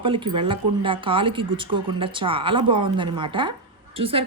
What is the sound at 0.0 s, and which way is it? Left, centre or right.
A woman's voice, centre.